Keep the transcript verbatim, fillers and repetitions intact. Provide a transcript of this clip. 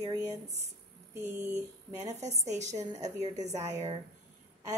Experience the manifestation of your desire.